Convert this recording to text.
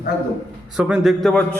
একদম। So friend, দেখতে পাচ্ছ।